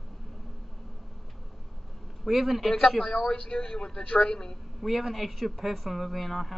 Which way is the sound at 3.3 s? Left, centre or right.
Left.